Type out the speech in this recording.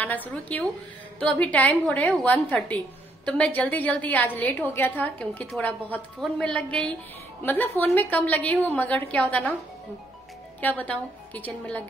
बनाना शुरू की हूँ। तो अभी टाइम हो रहे हैं 1:30। तो मैं जल्दी जल्दी, आज लेट हो गया था क्योंकि थोड़ा बहुत फोन में लग गई, मतलब फोन में कम लगी हूँ, मगर क्या होता ना, क्या बताऊँ, किचन में लग।